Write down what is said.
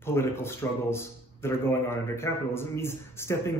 political struggles that are going on under capitalism. He's stepping